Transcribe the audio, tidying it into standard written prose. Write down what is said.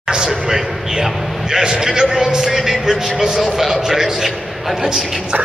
Massively. Yeah. Yes, can everyone see me winching myself out, James? I bet you can.